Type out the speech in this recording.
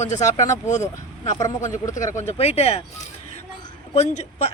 கொஞ்சம் சாப்பிட்டானா போதும். நான் அப்புறமா கொஞ்சம் கொடுத்துக்கிறேன். கொஞ்சம் போயிட்டு கொஞ்சம்.